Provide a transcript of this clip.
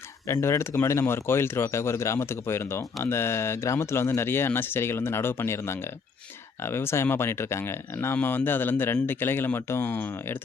2 வருடத்துக்கு முன்னாடி நம்ம ஒரு கோயில் திருவிழாக்காக ஒரு கிராமத்துக்கு போயிருந்தோம். அந்த கிராமத்தில் வந்து நிறைய அன்னாசி செடிகள் வந்து நடவு பண்ணியிருந்தாங்க. விவசாயமாக பண்ணிகிட்ருக்காங்க. நாம் வந்து அதுலேருந்து 2 கிளைகளை மட்டும் எடுத்து.